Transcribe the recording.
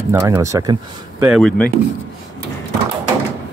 No, hang on a second. Bear with me.